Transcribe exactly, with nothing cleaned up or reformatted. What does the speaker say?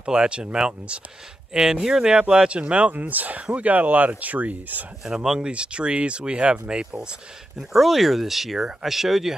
Appalachian Mountains. And here in the Appalachian Mountains, we got a lot of trees. And among these trees, we have maples. And earlier this year, I showed you